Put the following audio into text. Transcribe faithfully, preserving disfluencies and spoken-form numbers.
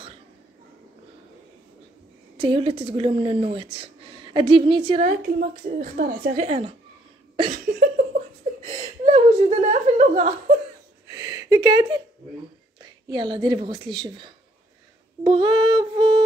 حتى هي ولات تقول لهم نونوات. هادي بنيتي راه كلمة اخترعتها غير أنا. لا وجود لها في اللغة. ياك عادل؟ يلا ديري brosse les cheveux. Bravo.